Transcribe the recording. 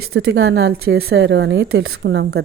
స్తుతిగానాలు చేశారు అని తెలుసుకున్నాం కదా.